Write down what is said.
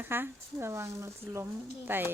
นะคะ ระวังเราจะล้มไต่